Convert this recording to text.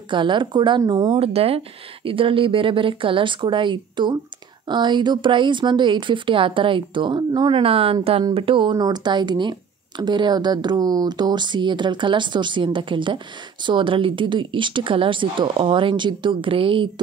Colour ಕೂಡ ನೋಡಿದೆ, ಇದರಲ್ಲಿ ಬೇರೆ ಬೇರೆ ಕಲರ್ಸ್ ಕೂಡ ಇತ್ತು. ಇದು ಪ್ರೈಸ್ ಬಂದು 850 ಆ ಥರ ಇತ್ತು. ನೋಡೋಣ ಅಂತ ಅಂದ್ಬಿಟ್ಟು ನೋಡ್ತಾ ಇದ್ದೀನಿ, ಬೇರೆ ಯಾವುದಾದ್ರೂ ತೋರಿಸಿ, ಅದರಲ್ಲಿ ಕಲರ್ಸ್ ತೋರಿಸಿ ಅಂತ ಕೇಳಿದೆ. ಸೊ ಅದರಲ್ಲಿ ಇದ್ದಿದ್ದು ಇಷ್ಟು ಕಲರ್ಸ್ ಇತ್ತು, ಆರೆಂಜ್ ಇತ್ತು, ಗ್ರೇ ಇತ್ತು.